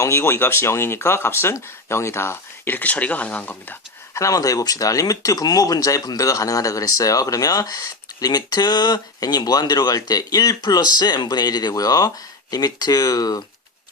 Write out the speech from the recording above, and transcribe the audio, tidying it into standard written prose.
0이고 이 값이 0이니까 값은 0이다. 이렇게 처리가 가능한 겁니다. 하나만 더 해봅시다. limit 분모 분자의 분배가 가능하다 그랬어요. 그러면 limit n이 무한대로 갈 때 1 플러스 n분의 1이 되고요. limit.